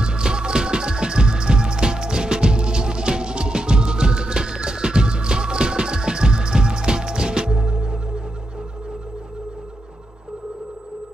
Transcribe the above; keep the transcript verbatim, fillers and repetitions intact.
(no speech)